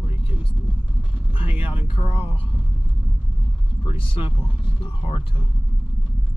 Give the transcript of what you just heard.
Where you can hang out and crawl. It's pretty simple. It's not hard to.